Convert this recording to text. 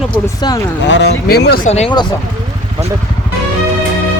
పొడుస్తాను. మేము కూడా వస్తాం, నేను కూడా వస్తాను. బండి.